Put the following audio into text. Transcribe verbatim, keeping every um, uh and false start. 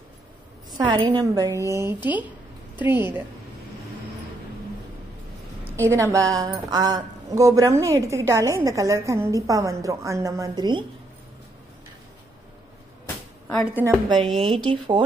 Saree number eighty three இது. இது நம்ம கோபுரம்னு எடுத்துக்கிட்டாலே இந்த கலர் கண்டிப்பாக வந்துடும் அந்த மாதிரி. அடுத்து number eighty four.